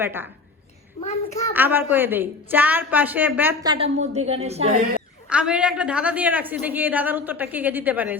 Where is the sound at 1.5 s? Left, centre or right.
Centre.